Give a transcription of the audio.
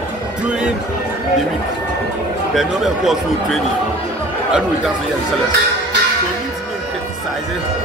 During the week, bɛn nneɛma ɛkɔɔ so training no, ɛna ogya so yɛ selection. So mi ntumi criticize.